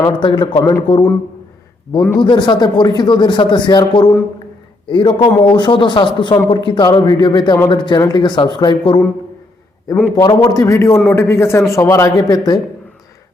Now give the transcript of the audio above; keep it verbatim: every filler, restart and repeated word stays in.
জানার থাকলে কমেন্ট করুন, বন্ধুদের সাথে, পরিচিতদের সাথে শেয়ার করুন। এই রকম ঔষধ ও স্বাস্থ্য সম্পর্কিত আরও ভিডিও পেতে আমাদের চ্যানেলটিকে সাবস্ক্রাইব করুন এবং পরবর্তী ভিডিওর নোটিফিকেশান সবার আগে পেতে।